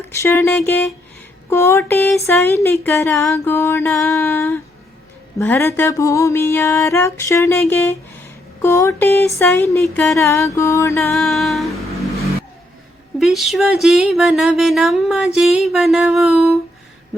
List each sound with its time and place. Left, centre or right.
0.1 s a sound: centre
11.1 s speech: centre
13.1 s speech: centre